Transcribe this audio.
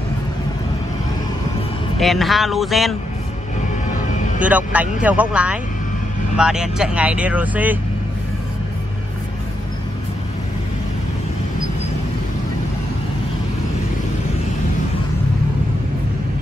Đèn halogen tự động đánh theo góc lái và đèn chạy ngày DRC.